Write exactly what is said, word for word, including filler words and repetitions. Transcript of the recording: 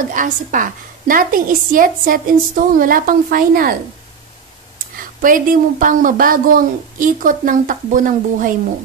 Pag-asa pa. Nothing is yet set in stone. Wala pang final. Pwede mo pang mabago ang ikot ng takbo ng buhay mo.